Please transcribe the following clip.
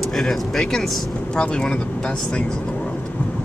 It is. Bacon's probably one of the best things in the world.